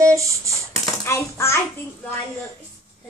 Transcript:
And I think mine looks.